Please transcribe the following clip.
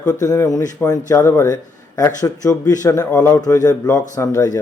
করতে নেমে 19.4 ওভারে 124 রানে অল আউট হয়ে যায় ব্লক সানরাইজার্স।